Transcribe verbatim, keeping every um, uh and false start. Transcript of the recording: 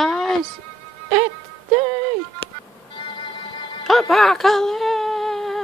Guys, it's the apocalypse!